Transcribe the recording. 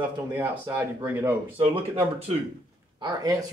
Left on the outside, you bring it over. So look at number 2. Our answer.